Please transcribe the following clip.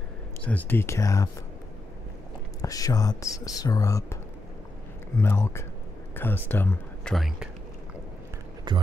It says decaf, shots, syrup, milk, custom, drink.